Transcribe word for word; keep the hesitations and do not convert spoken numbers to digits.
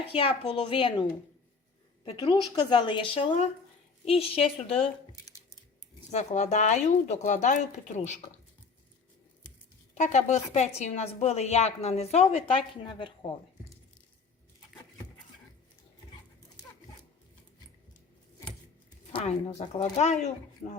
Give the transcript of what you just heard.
Я половину петрушки залишила і ще сюди закладаю, докладаю петрушку. Так, аби спеції у нас були як на низові, так і на верхові. Файно закладаю на